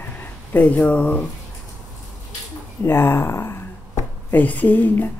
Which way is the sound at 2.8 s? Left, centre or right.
Left.